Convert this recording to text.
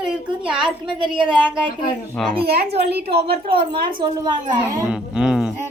இருக்குன்னு யாருக்குமே தெரியாது. ஏன் காயத்ரி? அது ஏன் சொல்லிட்டு ஒவ்வொருத்தரும் ஒரு மாதிரி சொல்லுவாங்க. ம் ம்.